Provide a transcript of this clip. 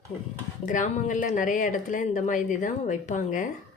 கிராமங்களில் நிறைய இடத்துல இந்த மாதிரி தான் வைப்பாங்க.